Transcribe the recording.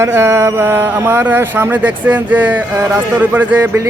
আমার সামনে দেখছেন যে রাস্তার উপরে যে বিল্ডিং।